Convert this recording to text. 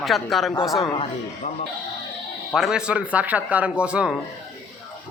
సాక్షాత్కారం కోసం, పరమేశ్వరుని సాక్షాత్కారం కోసం.